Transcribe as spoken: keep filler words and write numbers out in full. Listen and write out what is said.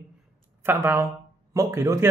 Phạm vào Mậu Kỷ Đô Thiên.